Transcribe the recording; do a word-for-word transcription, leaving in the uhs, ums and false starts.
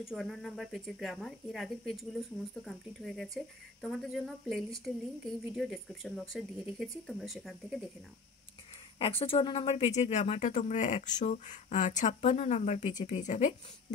চুয়ান্ন নম্বর পেজের গ্রামার। এর আগের পেজগুলো সমস্ত কমপ্লিট হয়ে গেছে। তোমাদের জন্য প্লেলিস্টের লিঙ্ক এই ভিডিও ডেসক্রিপশন বক্সে দিয়ে রেখেছি, তোমরা সেখান থেকে দেখে নাও। একশো চুয়ান্ন নম্বর পেজের গ্রামারটা তোমরা একশো ছাপ্পান্ন নম্বর পেজে পেয়ে যাবে।